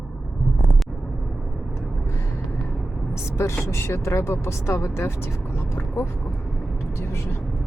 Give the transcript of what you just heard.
Спершу ще треба поставити автівку на парковку, тоді вже.